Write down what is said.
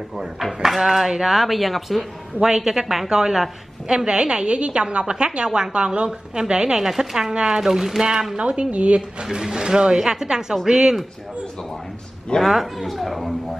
Corner, perfect. Rồi đó, bây giờ Ngọc sẽ quay cho các bạn coi là em rể này với chồng Ngọc là khác nhau hoàn toàn luôn. Em rể này là thích ăn đồ Việt Nam, nói tiếng Việt, rồi thích ăn sầu riêng. See how there's the lines? All you have to do is cut along the line.